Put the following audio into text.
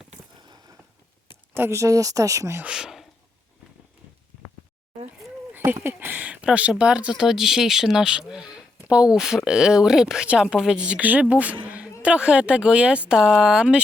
Także jesteśmy już. Proszę bardzo, to dzisiejszy nasz połów ryb, chciałam powiedzieć grzybów. Trochę tego jest, a my